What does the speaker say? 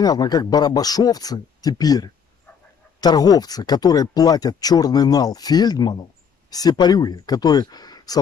Понятно, как барабашовцы теперь, торговцы, которые платят черный нал Фельдману, сепарюги, которые